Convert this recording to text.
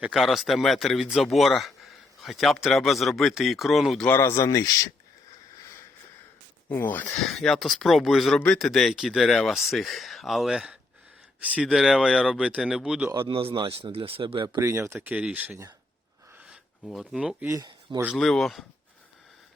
Яка росте метр від забора. Хоча б треба зробити її крону в два рази нижче. От. Я то спробую зробити деякі дерева з цих, але всі дерева я робити не буду однозначно, для себе я прийняв таке рішення. От. Ну і можливо.